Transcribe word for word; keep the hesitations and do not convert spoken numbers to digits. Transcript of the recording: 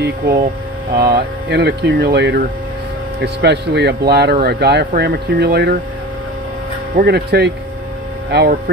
Equal uh, in an accumulator, especially a bladder or a diaphragm accumulator. We're going to take our